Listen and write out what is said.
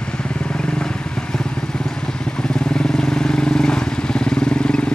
(no speech)